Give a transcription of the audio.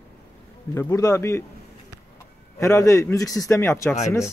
Burada bir herhalde müzik sistemi yapacaksınız. Aynen.